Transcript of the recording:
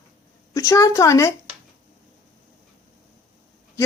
Üçer tane.